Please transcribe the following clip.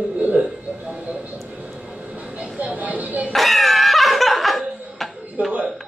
What?